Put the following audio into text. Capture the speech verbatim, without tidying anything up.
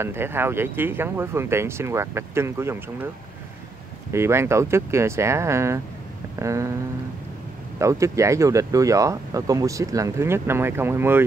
Thể thao giải trí gắn với phương tiện sinh hoạt đặc trưng của vùng sông nước. Thì ban tổ chức sẽ uh, tổ chức giải vô địch đua võ Composite lần thứ nhất năm hai không hai không.